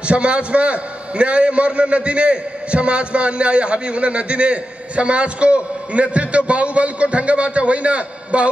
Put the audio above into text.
समाजमा न्याय मर्न नदिने, समाजमा अन्याय हाबी हुन नदिने, समाजको नेतृत्व बाहुबलको ढङ्गबाट होइन।